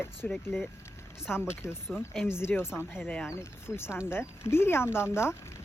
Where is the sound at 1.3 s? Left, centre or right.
Left.